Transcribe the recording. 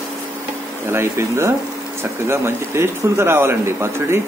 ఎలా అయిపోయిందో చక్కగా మంచి టేస్ట్ఫుల్గా రావాలండి పచ్చడి.